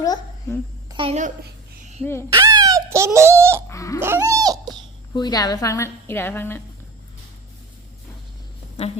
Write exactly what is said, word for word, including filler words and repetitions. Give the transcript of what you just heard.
ใส่น้อง นี่ อ้าเจนี่เจนี่ พูดอีดาไปฟังนะอีดาไปฟังนะ อ่ะ